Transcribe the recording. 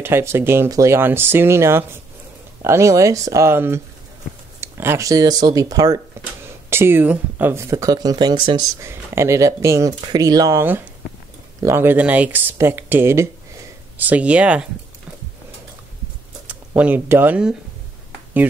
Types of gameplay on soon enough. Anyways, actually this will be part 2 of the cooking thing since it ended up being pretty long, longer than I expected. So yeah, when you're done, you